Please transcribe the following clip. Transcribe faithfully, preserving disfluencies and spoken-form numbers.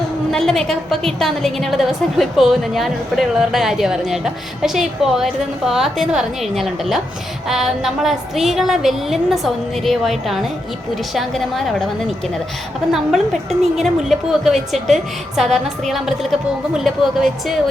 നല്ല മേക്കപ്പൊക്കെ ഇട്ടാണല്ലോ ഇങ്ങനെയുള്ള ദിവസങ്ങളിൽ പോകുന്നത്. ഞാൻ ഉൾപ്പെടെയുള്ളവരുടെ കാര്യമാണ് പറഞ്ഞത് കേട്ടോ. പക്ഷേ ഈ പോകരുതെന്ന് പോകാത്തതെന്ന് പറഞ്ഞു കഴിഞ്ഞാലുണ്ടല്ലോ, നമ്മളെ സ്ത്രീകളെ വെല്ലുന്ന സൗന്ദര്യമായിട്ടാണ് ഈ പുരുഷാംഗനമാർ അവിടെ വന്ന് നിൽക്കുന്നത്. അപ്പം നമ്മളും പെട്ടെന്ന് ഇങ്ങനെ മുല്ലപ്പൂവൊക്കെ വെച്ചിട്ട്, സാധാരണ സ്ത്രീകൾ അമ്പലത്തിലൊക്കെ പോകുമ്പോൾ മുല്ലപ്പൂവൊക്കെ വെച്ച്.